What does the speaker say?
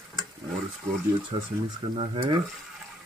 और इसको अभी अच्छा से मिक्स करना है।